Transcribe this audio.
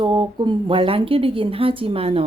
조금 말랑거리긴 하지만.